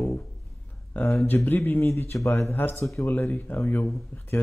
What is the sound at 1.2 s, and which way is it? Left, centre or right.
Speech, left.